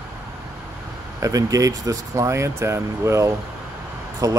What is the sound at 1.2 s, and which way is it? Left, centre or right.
Speech, right.